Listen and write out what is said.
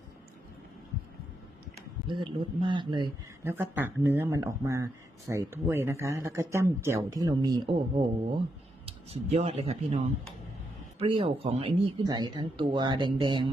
เลือดลดมากเลย แล้วก็ตักเนื้อมันออกมาใส่ถ้วยนะคะ แล้วก็จ้ำแจ่วที่เรามี โอ้โห สุดยอดเลยค่ะพี่น้อง เปรี้ยวของไอ้นี่ขึ้นใส่ทั้งตัวแดงๆ